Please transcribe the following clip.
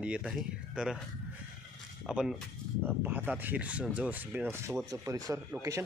येत आहे. तर आपण पाहतात हे जो सोबतचं परिसर, लोकेशन.